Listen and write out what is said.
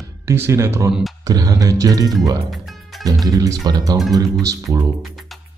di sinetron Gerhana Jadi Dua yang dirilis pada tahun 2010.